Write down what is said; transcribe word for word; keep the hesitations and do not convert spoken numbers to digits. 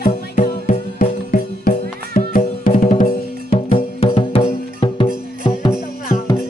(no speech)